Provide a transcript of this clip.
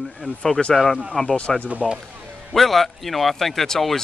And focus that on both sides of the ball? Well, I think that's always